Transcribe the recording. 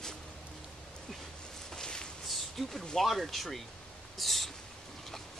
Stupid water tree.